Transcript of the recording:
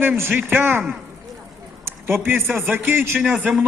Життям, то після закінчення земного.